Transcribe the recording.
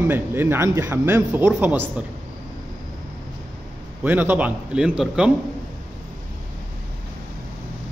لأن عندي حمام في غرفة ماستر. وهنا طبعا الانتركم.